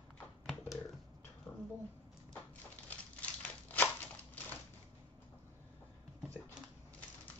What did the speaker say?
Blair Turnbull. Thank you.